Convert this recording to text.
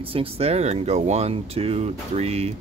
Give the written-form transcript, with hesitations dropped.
Sinks there. I can go 1, 2, 3,